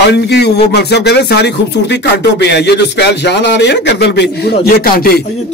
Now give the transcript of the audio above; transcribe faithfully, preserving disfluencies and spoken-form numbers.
और इनकी वो मलिक साहब कहते हैं सारी खूबसूरती कांटों पे है। ये जो स्पेल शान आ रही है ना गर्दन पे, ये कांटे।